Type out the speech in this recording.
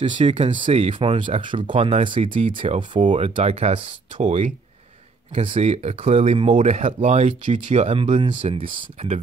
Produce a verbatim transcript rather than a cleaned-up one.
As you can see, front is actually quite nicely detailed for a diecast toy. You can see a clearly molded headlight, G T R emblems, and this and the